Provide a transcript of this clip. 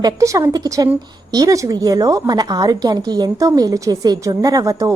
Back to Sravanthi kitchen. ఈరోజు వీడియోలో మన ఆరోగ్యానికి ఎంతో మేలు చేసే జొన్న రవ్వతో